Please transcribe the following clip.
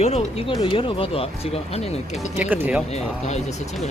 이거를 열어봐도 지금 안에는 깨끗해요. 깨끗해요? 예, 다 이제 세척을.